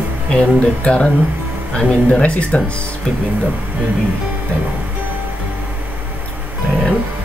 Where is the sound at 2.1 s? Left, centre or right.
Left.